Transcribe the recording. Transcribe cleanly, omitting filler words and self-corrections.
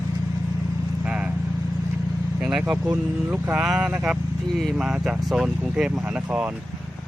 อย่างไรขอบคุณลูกค้านะครับที่มาจากโซนกรุงเทพมหานคร